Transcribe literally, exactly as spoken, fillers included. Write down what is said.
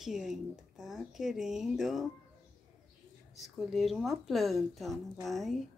Aqui ainda, tá querendo escolher uma planta, não vai?